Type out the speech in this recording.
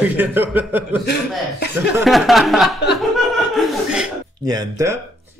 Niente.